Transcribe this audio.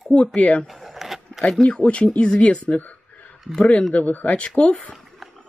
Копия одних очень известных брендовых очков.